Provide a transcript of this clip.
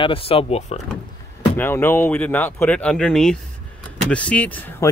Add a subwoofer. Now, no, we did not put it underneath the seat like